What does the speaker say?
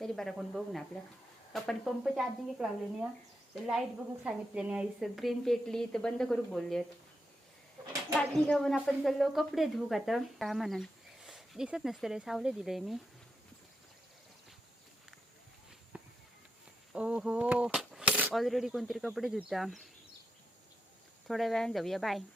तरी बरं कोण बघू ना आपल्या. पप्पानी पंप चार्जिंग एक लावले नाही, तर लाईट बघूक सांगितले नाही. ग्रीन पेटली तर बंद करूक बोलले. बादली घेऊन आपण चाललो कपडे धुवूक आता. का म्हणून दिसत नसतं रे, सावले दिले मी. ओहो, ऑलरेडी कोणतरी कपडे धुता. थोड्या वेळाने जाऊया, बाय.